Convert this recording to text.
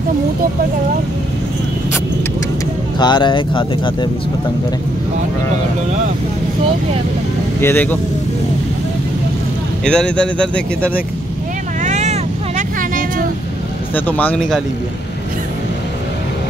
तो मुंह तो ऊपर करवाओ। खा रहा है, खाते खाते अभी इसको तंग करें। सो गया। ये देखो, इधर इधर इधर देख, इधर देख। खाना खाना है। इसने तो मांग निकाली हुई है।